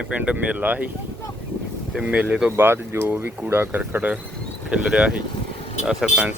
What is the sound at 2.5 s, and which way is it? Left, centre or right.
Speech, right.